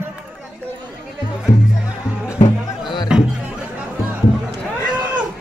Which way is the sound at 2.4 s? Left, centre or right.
Left.